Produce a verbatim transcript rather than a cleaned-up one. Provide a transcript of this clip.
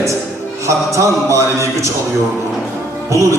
Hak'tan manevi güç alıyordu. Bunun